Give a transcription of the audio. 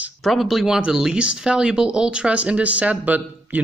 Probably one of the least valuable ultras in this set, but you